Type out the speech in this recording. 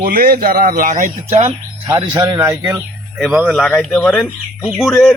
বলে যারা লাগাইতে চান সারি সারি নারকেল এভাবে লাগাইতে পারেন। পুকুরের।